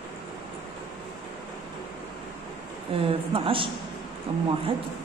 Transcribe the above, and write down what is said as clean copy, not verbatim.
12 كم واحد.